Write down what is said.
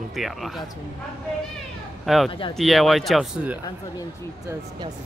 店啊，还有 DIY 教室啊。当做面具，这钥匙。